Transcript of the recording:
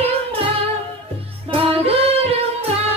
Bagurumba.